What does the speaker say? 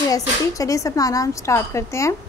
Recipe. चलिए इसे बनाना हम स्टार्ट करते हैं।